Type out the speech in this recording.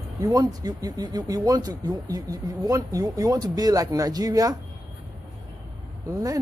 You want to be like Nigeria? Learn.